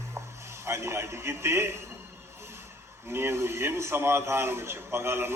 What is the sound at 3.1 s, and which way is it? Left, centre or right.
A man's voice, right.